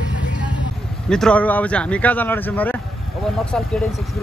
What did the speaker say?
मित्रहरू, अब चाहिँ हामी कहाँ जान लागेछौँ अरे? अब नक्सल केडेन्स।